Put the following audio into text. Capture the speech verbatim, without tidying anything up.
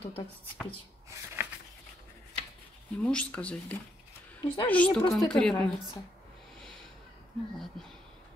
Вот так зацепить. Не можешь сказать, да? Не знаю, но мне Что просто это конкретно? Нравится. Ну ладно.